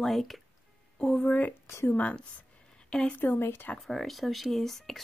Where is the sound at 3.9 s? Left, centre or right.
Centre.